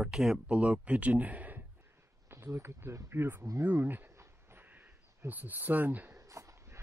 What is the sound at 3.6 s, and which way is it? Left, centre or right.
Speech, right.